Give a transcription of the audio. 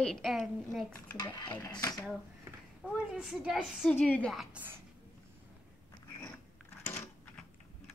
And next to the edge, so I wouldn't suggest to do that.